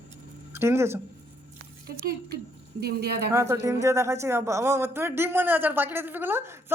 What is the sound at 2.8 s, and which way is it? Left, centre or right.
Speech, right.